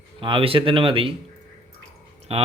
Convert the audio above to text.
ആവശ്യത്തിന് മതി.